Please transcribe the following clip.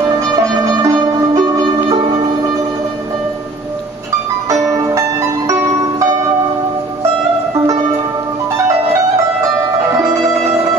(no speech)